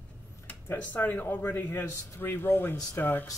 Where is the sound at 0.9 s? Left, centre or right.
Left.